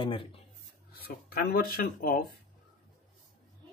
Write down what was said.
Binary. So conversion of